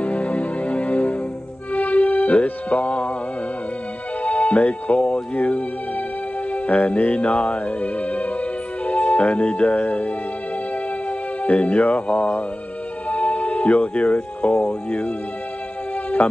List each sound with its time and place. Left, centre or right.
0.0 s music: left
4.2 s music: left
11.1 s speech: left
16.2 s music: left